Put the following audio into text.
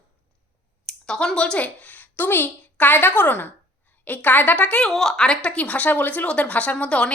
তখন বলছে তুমি কায়দা করো না। এই কায়দাটাকেই ও আরেকটা কি ভাষায় বলেছিল, ওদের ভাষার মধ্যে অনেক।